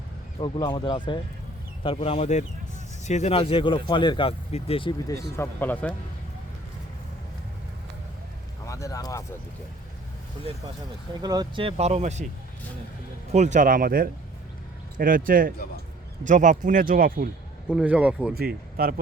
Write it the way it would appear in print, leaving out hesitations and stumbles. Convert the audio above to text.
ওগুলো আমাদের আছে। তারপরে আমাদের সিজনাল যেগুলো ফলের গাছ, বিদেশি বিদেশি সব ফল আছে। আমাদের আরো আছে দুটো। ফুলের পাশাপাশি। এগুলো হচ্ছে 12 মাসি ফুল চারা আমাদের। এটা হচ্ছে জবা, পুনে জবা ফুল। পুনে জবা ফুল। জি, তারপর।